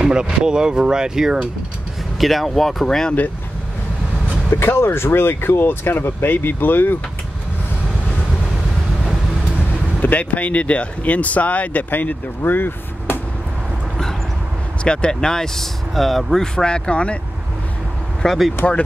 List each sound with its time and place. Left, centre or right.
0.0 s speech: centre
2.1 s speech: centre
4.5 s speech: left
10.0 s speech: left
14.8 s speech: centre
16.5 s speech: centre
18.2 s speech: centre